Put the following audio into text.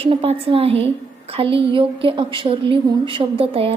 प्रश्न पाचवा आहे, खाली योग्य अक्षर लिहून शब्द तयार.